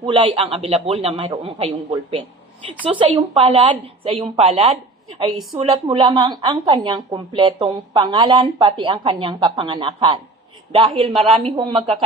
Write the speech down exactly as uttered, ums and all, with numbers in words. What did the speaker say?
Kulay ang available na mayroon kayong ballpen. So sa iyong palad, sa iyong palad, ay isulat mo lamang ang kanyang kumpletong pangalan pati ang kanyang kapanganakan. Dahil marami hong magkaka